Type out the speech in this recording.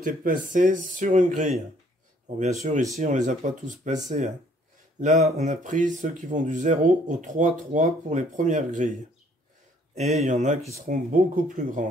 Été placés sur une grille. Bon, bien sûr, ici, on ne les a pas tous placés, hein. Là, on a pris ceux qui vont du 0 au 3, 3 pour les premières grilles. Et il y en a qui seront beaucoup plus grands.